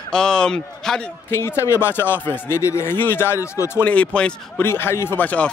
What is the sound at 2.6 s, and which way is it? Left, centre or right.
Speech, left.